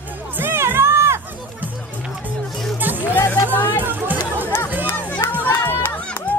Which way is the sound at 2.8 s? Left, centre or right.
Right.